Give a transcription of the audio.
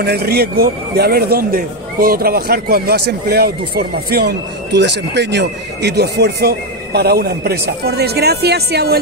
El riesgo de a ver dónde puedo trabajar cuando has empleado tu formación, tu desempeño y tu esfuerzo para una empresa. Por desgracia se ha vuelto.